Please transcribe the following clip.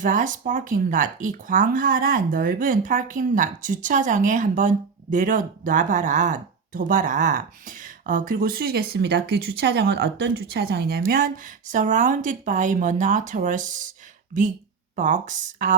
Vast parking lot, 이 광활한 넓은 parking lot 주차장에 한번 내려놔봐라, 둬봐라. 그리고 수식했습니다. 그 주차장은 어떤 주차장이냐면 surrounded by monotonous big box.